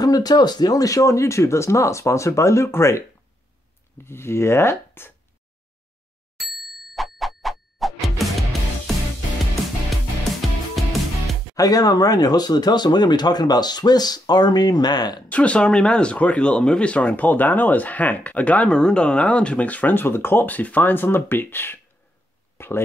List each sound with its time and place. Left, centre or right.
0.0 s speech: left
4.0 s speech: left
6.4 s music: centre
10.4 s music: centre
11.5 s speech: left
15.2 s speech: centre
22.6 s a sound: left